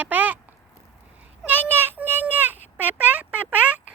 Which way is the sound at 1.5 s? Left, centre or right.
Right.